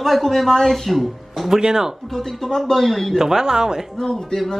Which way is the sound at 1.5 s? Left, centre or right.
Right.